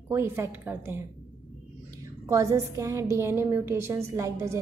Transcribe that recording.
को इफेक्ट करते हैं। कॉजेस क्या हैं? DNA mutations like the